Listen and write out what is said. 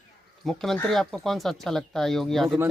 मुख्यमंत्री आपको कौन सा अच्छा लगता है, योगी आदित्यनाथ?